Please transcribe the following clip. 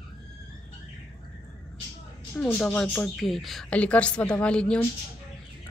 Ну, давай попей. А лекарства давали днем?